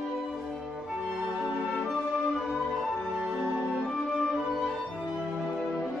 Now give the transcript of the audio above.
(no speech)